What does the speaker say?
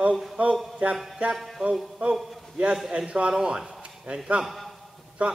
Ho, ho, tap, tap, ho, ho. Yes, and trot on. And come. Trot.